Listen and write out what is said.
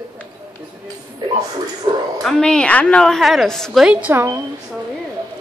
I mean, I know how to switch on, so yeah.